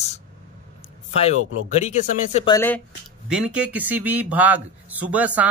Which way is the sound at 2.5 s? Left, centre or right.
Centre.